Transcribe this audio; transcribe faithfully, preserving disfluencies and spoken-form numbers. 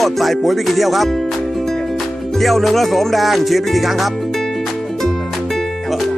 ใส่ปุ๋ยไปกี่เที่ยวครับ เที่ยวหนึ่งแล้วโสมแดงฉีดไปกี่ครั้งครับ